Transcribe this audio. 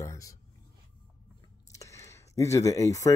Guys. These are the 8